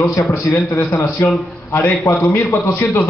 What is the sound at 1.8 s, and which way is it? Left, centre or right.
Speech, left.